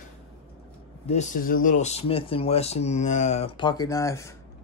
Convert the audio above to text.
This is a little Smith & Wesson pocket knife.